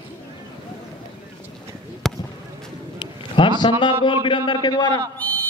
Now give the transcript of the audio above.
और शानदार गोल वीरेंद्र के द्वारा।